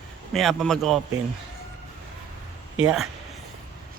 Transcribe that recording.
May apa mag-open. Yeah.